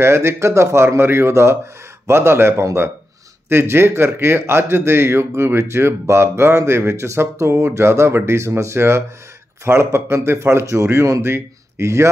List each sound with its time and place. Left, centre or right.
0.0 s speech: right